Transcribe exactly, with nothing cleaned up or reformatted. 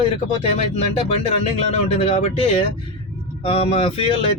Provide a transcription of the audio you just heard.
ఇరకపోతే ఏమవుతుందంటే బండి రన్నింగ్లోనే ఉంటుంది కాబట్టి ఫ్యూయల్ అయితే.